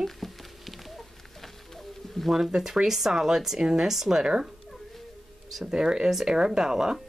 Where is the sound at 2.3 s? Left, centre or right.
Centre.